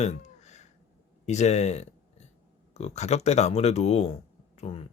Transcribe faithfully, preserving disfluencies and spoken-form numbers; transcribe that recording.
이제 그 가격대가 아무래도 좀.